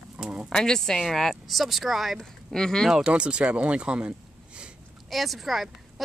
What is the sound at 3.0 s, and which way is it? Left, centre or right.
Speech, right.